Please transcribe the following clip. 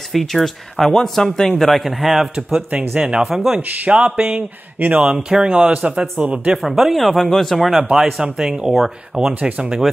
Features. I want something that I can have to put things in. Now, if I'm going shopping, you know, I'm carrying a lot of stuff, that's a little different. But, you know, if I'm going somewhere and I buy something or I want to take something with